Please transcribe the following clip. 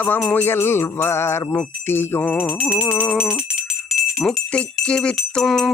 முயல்வார் முக்தியும் முக்திக்கு வித்தும்.